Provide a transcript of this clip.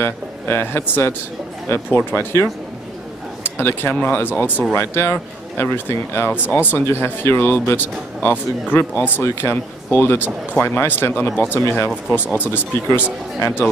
Headset port right here. And the camera is also right there. Everything else also, and you have here a little bit of grip also. You can hold it quite nicely, and on the bottom you have of course also the speakers and the